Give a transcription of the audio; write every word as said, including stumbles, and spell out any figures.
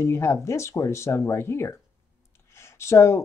You have this square root of seven right here. So